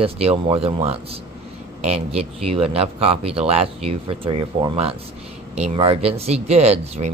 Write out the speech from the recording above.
This deal more than once and get you enough coffee to last you for 3 or 4 months. Emergency goods.